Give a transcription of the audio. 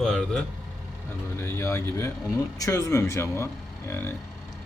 Vardı. Yani böyle yağ gibi. Onu çözmemiş ama. Yani.